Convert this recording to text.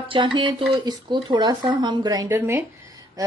चाहें तो इसको थोड़ा सा हम ग्राइंडर में